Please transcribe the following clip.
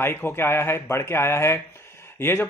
Hike होके आया है, बढ़ के आया है। ये जो